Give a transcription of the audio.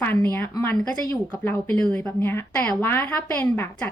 ฟันเนี้ยมันก็จะอยู่กับเราไปเลยแบบเนี้ยแต่ว่าถ้าเป็นแบบจัด